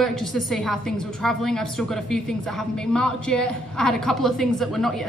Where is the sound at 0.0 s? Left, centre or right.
Centre.